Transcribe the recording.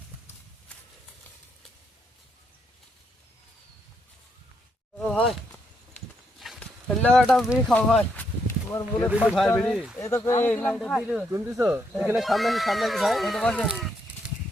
ও ভাই, একটা বিড়ি খাও ভাই, তোমার মনে কে দিল ভাই বিড়ি? এ তো এই ভাইটা দিল। তুমি দিছো? এখানে সামনে আসি, সামনে আসি ভাই। এই তো বসে।